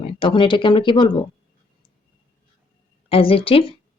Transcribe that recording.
তখন এটাকে আমরা কি বলবো? অ্যাডজেক্টিভ।